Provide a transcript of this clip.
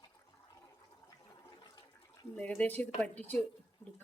ഏകദേശം ഇത് പറ്റിച്ച് എടുക്കാം.